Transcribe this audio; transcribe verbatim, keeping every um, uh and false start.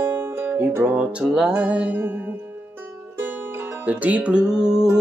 He brought to life the deep blue.